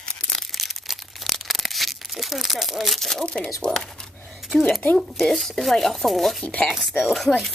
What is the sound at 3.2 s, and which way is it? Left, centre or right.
Speech, left.